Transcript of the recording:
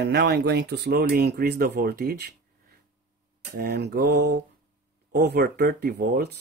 And now I'm going to slowly increase the voltage and go over 30 volts.